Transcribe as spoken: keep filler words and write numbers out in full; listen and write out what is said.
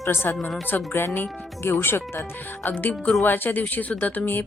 प्रसाद म्हणून सगळ्यांनी घेऊ शकतात. अगदी गुरुवारच्या दिवशीसुद्धा तुम्ही हे.